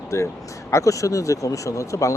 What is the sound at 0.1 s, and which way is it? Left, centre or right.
Speech, left.